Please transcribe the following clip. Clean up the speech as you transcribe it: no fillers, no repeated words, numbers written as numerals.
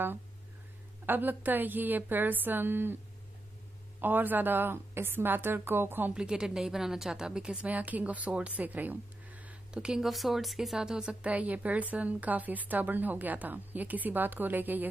अब लगता है कि ये पर्सन और ज़्यादा इस मैटर को कॉम्प्लिकेटेड नहीं बनाना चाहता, because मैं यहाँ king of swords देख रही हूँ। तो king of swords के साथ हो सकता है ये पर्सन काफ़ी स्टबर्न हो गया था या किसी बात को लेके ये।